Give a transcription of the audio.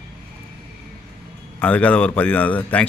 அதுக்காக ஒரு பதிவு தான். Thanks.